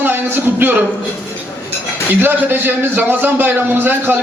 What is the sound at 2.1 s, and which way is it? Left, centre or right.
A man's voice, right.